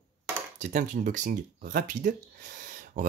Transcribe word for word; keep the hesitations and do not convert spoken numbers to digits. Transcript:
C'était un petit unboxing rapide. On va